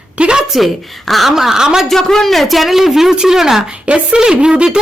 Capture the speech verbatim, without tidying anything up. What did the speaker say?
ঠিক আছে? আমার যখন চ্যানেলে ভিউ ছিল না, এসছিলি ভিউ দিতে?